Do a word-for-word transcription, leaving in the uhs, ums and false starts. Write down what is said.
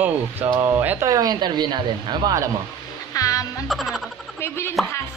So, eto yung interview natin. Ano pangalan mo? Um, ano pangalan ko? Maybelline.